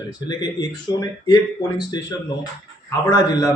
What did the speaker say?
એટલે કે 101 પોલિંગ સ્ટેશનનો આપણા જિલ્લામાં.